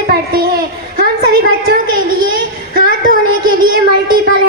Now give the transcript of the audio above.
पढ़ते हैं। हम सभी बच्चों के लिए हाथ धोने के लिए मल्टीपल।